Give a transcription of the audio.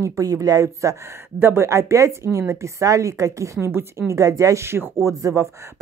Не появляются, дабы опять не написали каких-нибудь негодящих отзывов.